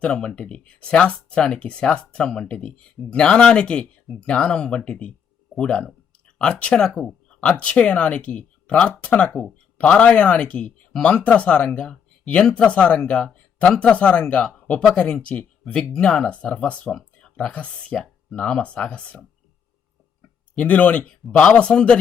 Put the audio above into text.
వంటిది, శాస్త్రానికి శాస్త్రం వంటిది, జ్ఞానానికి జ్ఞానం వంటిది కూడాను. అర్చనకు, అధ్యయనానికి, ప్రార్థనకు, పారాయణానికి మంత్రసారంగా, యంత్రసారంగా, తంత్రసారంగా ఉపకరించి విజ్ఞాన సర్వస్వం రహస్య నామ సాహస్రం. ఇందులోని భావ సౌందర్యం.